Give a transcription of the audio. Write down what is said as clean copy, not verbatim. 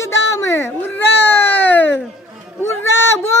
Дамы! Ура! Ура!